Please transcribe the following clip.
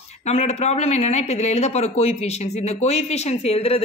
நம்மளோட ப்ராப்ளம் என்னென்னா, இப்போ இதில் எழுத போகிற கோஎஃபிஷியன்ஸ், இந்த கோஎஃபிஷியன்ஸ் எழுதுறது.